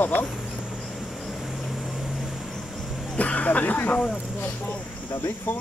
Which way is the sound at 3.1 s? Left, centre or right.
Left.